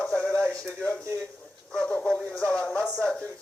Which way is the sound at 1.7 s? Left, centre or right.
Centre.